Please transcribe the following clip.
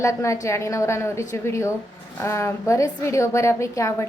लग्नाचे आणि नवरा नवरीचे व्हिडिओ, बरेच व्हिडिओ बऱ्यापैकी आवडले.